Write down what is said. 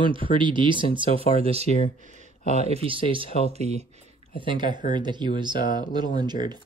Doing pretty decent so far this year. If he stays healthy. I think I heard that he was a little injured.